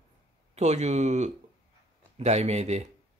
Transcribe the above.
という題名で。